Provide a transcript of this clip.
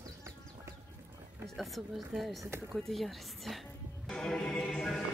Освобождаюсь от какой-то ярости.